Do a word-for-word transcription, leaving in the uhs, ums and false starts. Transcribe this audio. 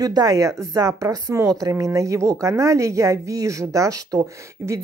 Наблюдая за просмотрами на его канале, я вижу, да, что